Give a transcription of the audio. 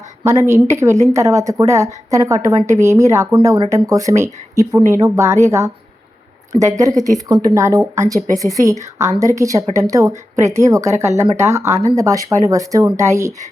మనం ఇంటికి వెళ్ళిన తర్వాత కూడా తనకు అటువంటివి ఏమీ రాకుండా ఉండటం కోసమే ఇప్పుడు నేను భార్యగా దగ్గరికి తీసుకుంటున్నాను అని చెప్పేసి అందరికీ చెప్పడంతో ప్రతి ఒక్కరి కళ్ళమట ఆనంద బాష్పాలు వస్తూ ఉంటాయి.